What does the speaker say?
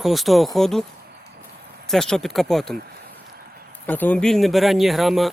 Холостого ходу. Це що під капотом. Автомобіль не бере ні грама.